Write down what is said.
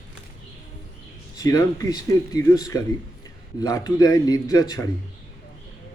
শ্রীরামকৃষ্ণের তিরস্কারী লাটু দেয় নিদ্রা ছাড়ি।